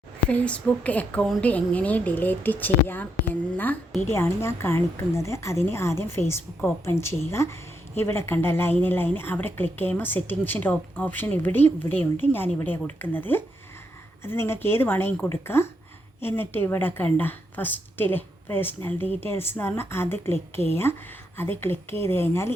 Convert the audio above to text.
Facebook account എങ്ങനെ delete ചെയ്യാം എന്ന വീഡിയോ ആണ് ഞാൻ കാണിക്കുന്നത്. അതിന് ആദ്യം ഫേസ്ബുക്ക് ഓപ്പൺ ചെയ്യുക. ഇവിടെ കണ്ട ലൈന് അവിടെ ക്ലിക്ക് ചെയ്യുമ്പോൾ സെറ്റിങ്സിന്റെ ഓപ്ഷൻ ഇവിടെയും ഇവിടെയുണ്ട്. ഞാനിവിടെ കൊടുക്കുന്നത്. അത് നിങ്ങൾക്ക് ഏത് വേണമെങ്കിലും കൊടുക്കാം. എന്നിട്ട് ഇവിടെ കണ്ട ഫസ്റ്റിൽ പേഴ്സണൽ ഡീറ്റെയിൽസ് എന്ന് പറഞ്ഞാൽ അത് ക്ലിക്ക് ചെയ്യുക. അത് ക്ലിക്ക് ചെയ്ത് കഴിഞ്ഞാൽ.